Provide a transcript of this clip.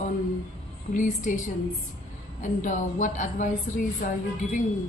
On police stations, and what advisories are you giving?